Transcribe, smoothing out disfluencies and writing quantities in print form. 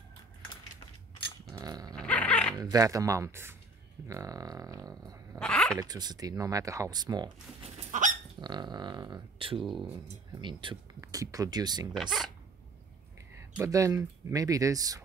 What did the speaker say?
that amount of electricity, no matter how small, to keep producing this. But then maybe it is.